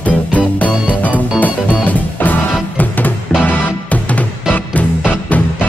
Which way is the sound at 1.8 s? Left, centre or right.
Left.